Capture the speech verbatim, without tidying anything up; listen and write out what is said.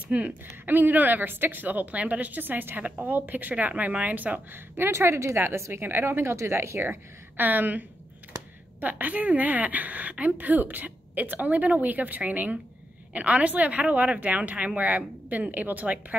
Hmm. I mean, you don't ever stick to the whole plan, but it's just nice to have it all pictured out in my mind. So I'm gonna try to do that this weekend. I don't think I'll do that here. Um, but other than that, I'm pooped. It's only been a week of training. And honestly, I've had a lot of downtime where I've been able to like prep.